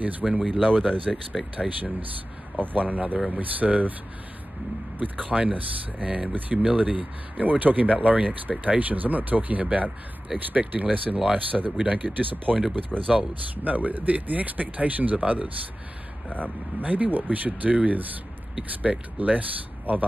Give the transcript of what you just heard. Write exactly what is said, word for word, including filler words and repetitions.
Is when we lower those expectations of one another and we serve with kindness and with humility. You know, when we're talking about lowering expectations, I'm not talking about expecting less in life so that we don't get disappointed with results. No, the, the expectations of others. Um, maybe what we should do is expect less of